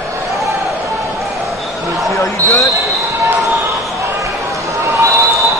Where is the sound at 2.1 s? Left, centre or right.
Left.